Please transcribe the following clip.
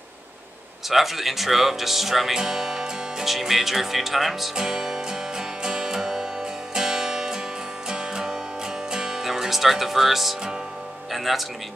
So after the intro of just strumming the G major a few times, then we're going to start the verse, and that's going to be